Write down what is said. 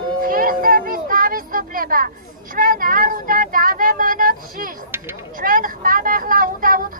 ღირსების თავისუფლება. ჩვენ არ უნდა დავემონოთ შიშს. ჩვენ ხმამაღლა უნდა.